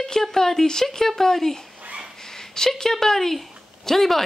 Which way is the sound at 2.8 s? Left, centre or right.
Centre.